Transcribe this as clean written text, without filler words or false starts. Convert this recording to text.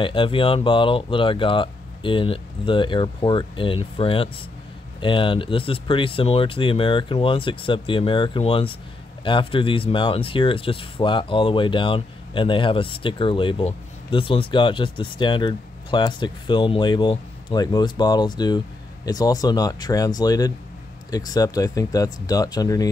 Evian bottle that I got in the airport in France, and this is pretty similar to the American ones, except the American ones, after these mountains here, it's just flat all the way down, and they have a sticker label. This one's got just the standard plastic film label like most bottles do. It's also not translated, except I think that's Dutch underneath.